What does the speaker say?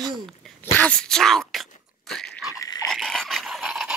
Last joke.